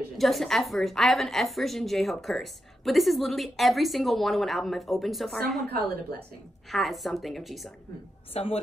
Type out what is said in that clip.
Just an F version. I have an F version J-Hope curse. But this is literally every single 101 album I've opened so far. Some would call it a blessing. Has something of Jisung. Some would.